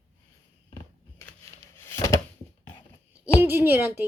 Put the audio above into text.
임진왜란 때.